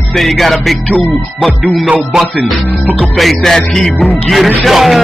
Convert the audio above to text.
Say you got a big tool, but do no bussin'. Hook a face ass Hebrew, get it.